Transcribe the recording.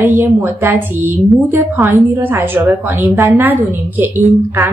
یه مدتی mood پایینی رو تجربه کنیم و ندونیم که این غم.